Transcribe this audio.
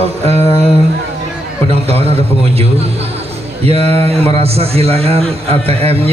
Penonton atau pengunjung yang merasa kehilangan ATM-nya.